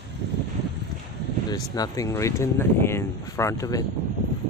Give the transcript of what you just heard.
There's nothing written in front of it.